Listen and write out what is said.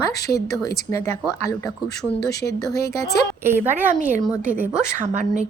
সেদ্ধ হয়েছে কিনা। দেখো আলুটা খুব সুন্দর সেদ্ধ হয়ে গেছে। এইবারে আমি এর মধ্যে দেব সামান্য।